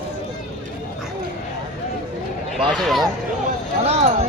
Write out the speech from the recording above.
భాష కదా.